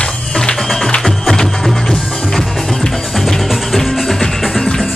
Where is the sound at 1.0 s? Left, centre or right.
Centre.